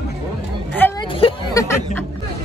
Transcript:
Evet.